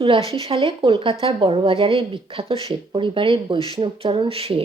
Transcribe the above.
84 সালে কলকাতার বড়বাজারের বিখ্যাত শেঠ পরিবারের বৈষ্ণবচরণ শেঠ।